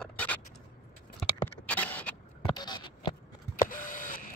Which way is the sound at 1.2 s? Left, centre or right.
Centre.